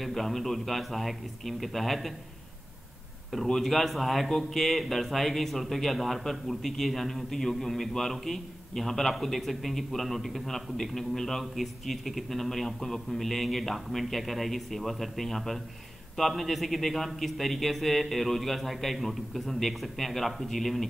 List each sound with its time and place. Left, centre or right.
0.0 s speech: centre
3.4 s speech: centre